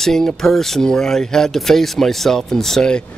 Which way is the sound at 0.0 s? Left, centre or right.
Centre.